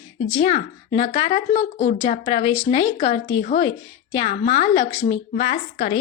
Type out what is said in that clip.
જ્યાં નકારાત્મક ઉર્જા પ્રવેશ નહીં કરતી હોય ત્યાં મા લક્ષ્મી વાસ કરે.